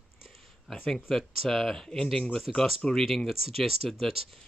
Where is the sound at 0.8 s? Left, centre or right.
Centre.